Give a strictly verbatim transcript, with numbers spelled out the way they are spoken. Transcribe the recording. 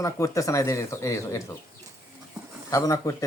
করতেছে না এদের, সাধনা করতে।